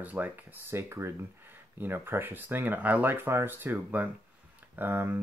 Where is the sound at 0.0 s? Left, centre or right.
Right.